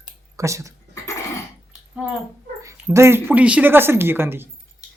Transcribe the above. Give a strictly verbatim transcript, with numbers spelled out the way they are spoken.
कशात? हा. दही पुडी शिल्लक असेल की एखादी.